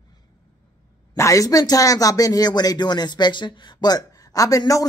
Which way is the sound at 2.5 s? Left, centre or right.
Left.